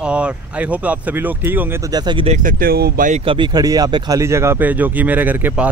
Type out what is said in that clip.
और I hope आप सभी लोग ठीक होंगे। तो जैसा कि देख सकते हो बाइक अभी खड़ी है यहाँ पे खाली जगह पे, जो कि मेरे घर के पास।